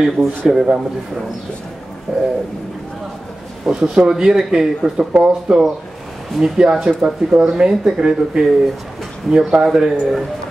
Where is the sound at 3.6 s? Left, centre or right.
Centre.